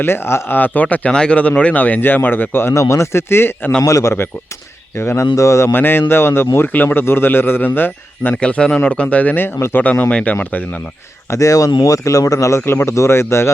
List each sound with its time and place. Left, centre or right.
0.0 s a man's voice: left
2.7 s speech: left
3.8 s speech: left
4.9 s speech: left
5.7 s a man's voice: left
8.4 s speech: centre
11.3 s speech: left